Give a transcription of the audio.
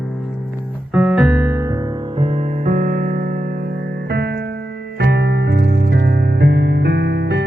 (no speech)